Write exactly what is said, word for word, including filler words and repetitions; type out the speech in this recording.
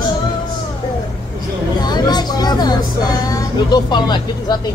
Não, imagina. Eu tô falando aqui dos atendimentos.